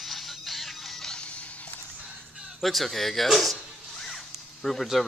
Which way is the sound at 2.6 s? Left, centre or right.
Centre.